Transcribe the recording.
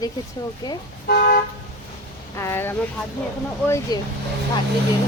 রেখেছে ওকে। আর আমার ভাগ্নি এখনো ওই যে ভাগ্নি বের।